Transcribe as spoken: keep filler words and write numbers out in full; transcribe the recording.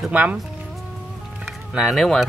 Nước mắm. Nè, nếu mà.